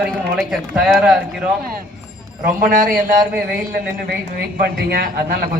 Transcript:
வரைக்கும் உழைக்க தயாரா இருக்கிறோம். ரொம்ப நேரம் எல்லாருமே வெயில்ல நின்று வெயிட் பண்ணிட்டீங்க. அதனால கொஞ்சம்.